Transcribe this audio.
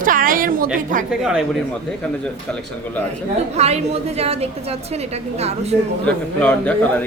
আড়াইয়ের মধ্যেই থাকবে। 1 ভরি থেকে 2.5 ভরির মধ্যে এখানে যে কালেকশনগুলো আছে। একটু ভারীর মধ্যে যারা দেখতে চাচ্ছেন, এটা কিন্তু আরো সুন্দর। এটা একটা ফ্লাওয়ার দেওয়া কালারিং।